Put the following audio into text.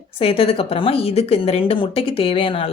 சேர்த்ததுக்கப்புறமா இதுக்கு இந்த 2 முட்டைக்கு தேவையான